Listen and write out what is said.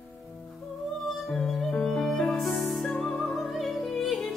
Only aside.